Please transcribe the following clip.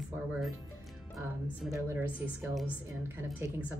Forward some of their literacy skills and kind of taking some